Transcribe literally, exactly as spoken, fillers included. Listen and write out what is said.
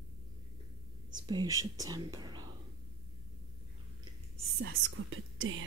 Spatiotemporal. Sesquipedalian.